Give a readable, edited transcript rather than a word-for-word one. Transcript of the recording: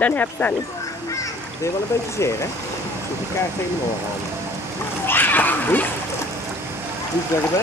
Don't have sun. Het deed wel een beetje zeer, hè? Zit de kaart tegen mijn oor aan. Goed. Goed bij.